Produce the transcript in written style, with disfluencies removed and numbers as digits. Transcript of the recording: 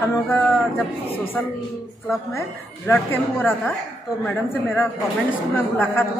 हम लोग का जब सोशल क्लब में ब्लड कैंप हो रहा था तो मैडम से मेरा गवर्नमेंट स्कूल में मुलाकात हुआ।